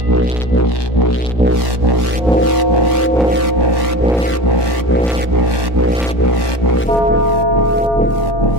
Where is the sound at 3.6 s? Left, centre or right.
Right.